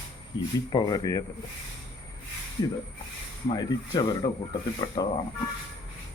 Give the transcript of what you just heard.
ഇതിപ്പോൾ കയറിയത് ഇത് മരിച്ചവരുടെ കൂട്ടത്തിൽപ്പെട്ടതാണ്.